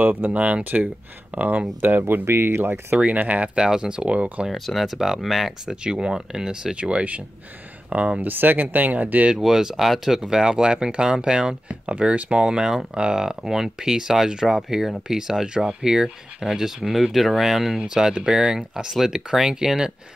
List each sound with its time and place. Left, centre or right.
0.0 s speech: right
2.2 s speech: right
3.0 s speech: right
3.5 s speech: centre
4.5 s speech: centre
5.9 s speech: centre
8.3 s speech: right
9.4 s speech: centre